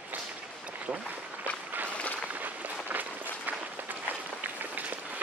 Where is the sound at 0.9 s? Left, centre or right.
Right.